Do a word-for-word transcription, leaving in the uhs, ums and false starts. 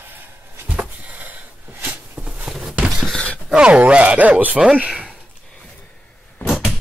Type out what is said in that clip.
All right, that was fun.